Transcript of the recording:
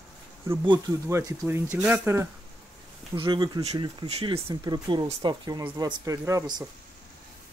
Работают два тепловентилятора. Уже выключили, включились. Температура уставки у нас 25 градусов.